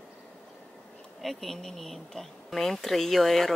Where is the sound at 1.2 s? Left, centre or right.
Centre.